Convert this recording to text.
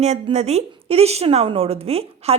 ನದಿ, ಇದಿಷ್ಟು ನಾವು ನೋಡಿದ್ವಿ. ಹಾಗೆ.